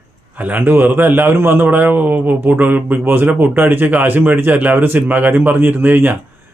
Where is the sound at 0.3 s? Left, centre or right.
Right.